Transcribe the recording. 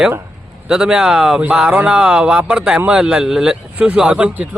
એમ તો તમે આ બારોના વાપરતા એમાં શું શું આવતું? કેટલું?